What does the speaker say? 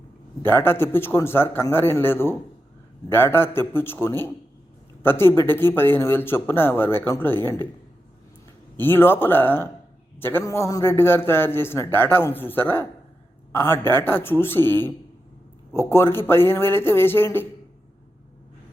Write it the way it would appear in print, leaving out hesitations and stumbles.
Data తెప్పించుకోండి sir, కంగారేం లేదు. Data తెప్పించుకొని ప్రతి బిడ్డకి 15,000 చొప్పున వారి అకౌంట్లో వేయండి. ఈ లోపల జగన్మోహన్ రెడ్డి గారు తయారు చేసిన డేటా ఉంది చూసారా, ఆ డేటా చూసి ఒక్కొక్కరికి 15,000 అయితే వేసేయండి.